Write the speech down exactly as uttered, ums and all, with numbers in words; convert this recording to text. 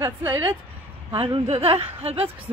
რაღაცნაირად არ უნდა და ალბათ.